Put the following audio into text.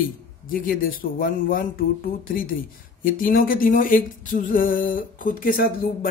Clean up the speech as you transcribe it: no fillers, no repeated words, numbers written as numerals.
देखिए दोस्तों 1 1 2 2 3 3, ये तीनों के तीनों एक खुद के साथ लूप।